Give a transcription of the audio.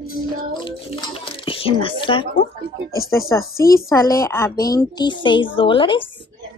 Déjenla saco. Esta es así, sale a 26 dólares.